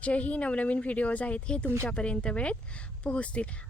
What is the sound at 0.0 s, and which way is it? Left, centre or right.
Speech, left.